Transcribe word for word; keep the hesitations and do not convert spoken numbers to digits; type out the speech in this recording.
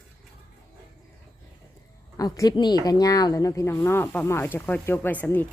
เอาคลิปนี้กันยาวแล้วเนาะพี่น้องเนาะป้าเหมาจะขอจบไว้สำนี